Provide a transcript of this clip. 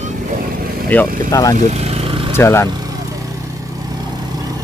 Ayo kita lanjut jalan.